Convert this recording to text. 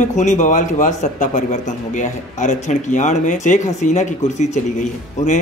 खूनी बवाल के बाद सत्ता परिवर्तन हो गया है। आरक्षण की आड़ में शेख हसीना की कुर्सी चली गई है। उन्हें।